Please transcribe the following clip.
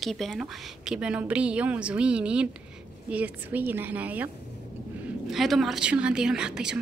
كيبانوا brillants زوينين، اللي جات زوينة هنايا. هادو ما عرفتش فين غنديرهم، حطيتهم.